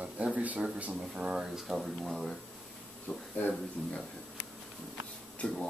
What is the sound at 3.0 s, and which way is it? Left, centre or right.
Speech, left.